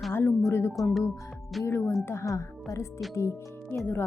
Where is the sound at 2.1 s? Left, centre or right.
Left.